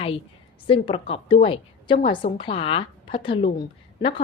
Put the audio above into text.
ซึ่งประกอบด้วยจังหวัดสงขลา พัทลุง นคร